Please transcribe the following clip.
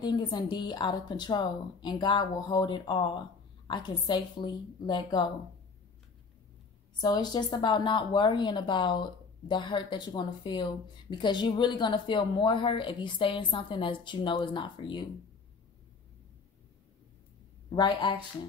Thing is indeed out of control, and God will hold it all. I can safely let go. So it's just about not worrying about the hurt that you're going to feel, because you're really going to feel more hurt if you stay in something that you know is not for you. Right action.